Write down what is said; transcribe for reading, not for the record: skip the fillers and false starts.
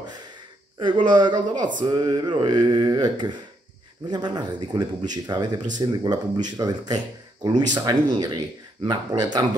E quella Caldarazzo, però, ecco. Vogliamo parlare di quelle pubblicità? Avete presente quella pubblicità del tè con Luisa Ranieri, napoletano?